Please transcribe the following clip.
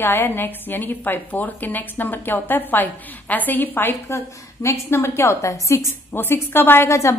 आया नेक्स्ट, यानी कि 5, 4 के नेक्स्ट नंबर क्या होता है 5। ऐसे ही 5 का नेक्स्ट नंबर क्या होता है 6। वो 6 कब आएगा, जब